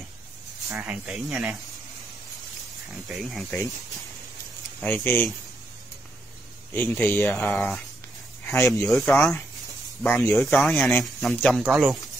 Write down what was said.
Hàng tiễn nha anh em, hàng tiễn, hàng tiễn. Đây cái yên, yên thì 250 có, 350 có nha anh em, 500 có luôn.